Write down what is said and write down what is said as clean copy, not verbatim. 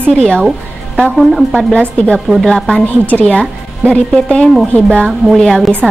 Riau tahun 1438 Hijriah dari PT Muhibbah Mulia Wisata.